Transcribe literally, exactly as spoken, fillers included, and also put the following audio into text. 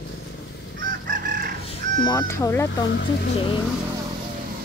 Mó thầu là tổng chút kế.